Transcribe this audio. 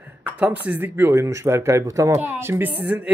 Tam sizlik bir oyunmuş Berkay bu. Tamam. Şimdi biz sizin